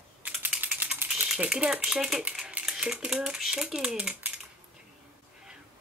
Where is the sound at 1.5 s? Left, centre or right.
Centre.